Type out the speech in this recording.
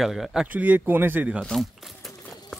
क्या लगा एक्चुअली ये कोने से ही दिखाता हूँ।